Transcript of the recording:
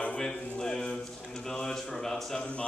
I went and lived in the village for about 7 months.